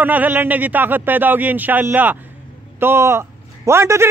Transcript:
Corona से लड़ने की ताकत पैदा होगी इंशाअल्लाह। तो 1 2 3।